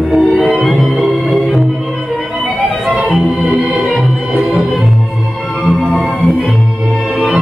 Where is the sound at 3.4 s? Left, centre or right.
Right.